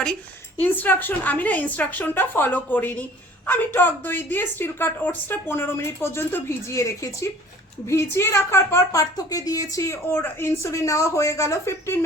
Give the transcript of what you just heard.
Instruction, আমি না ইনস্ট্রাকশনটা follow করিনি। আমি টক দই দিয়ে স্টিল কাট ওটসটা 15 মিনিট পর্যন্ত ভিজিয়ে রেখেছি। ভিজিয়ে রাখার পর পার্থকে দিয়েছি, ওর ইনসুলিন নেওয়া হয়ে গেল। 15।